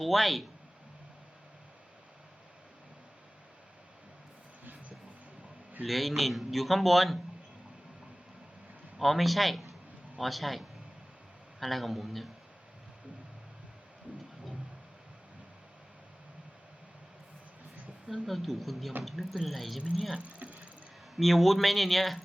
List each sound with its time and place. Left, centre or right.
0.0 s a man's voice: centre
4.6 s a sound: right
5.8 s a man's voice: centre
9.0 s a man's voice: centre
18.1 s a man's voice: centre
20.1 s speech: right
21.2 s a man's voice: centre